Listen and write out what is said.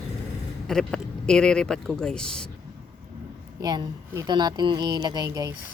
Iriripat ko, guys. Yan, dito natin ilagay, guys.